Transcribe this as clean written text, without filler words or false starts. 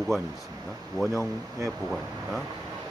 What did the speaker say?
보관이 있습니다. 원형의 보관입니다.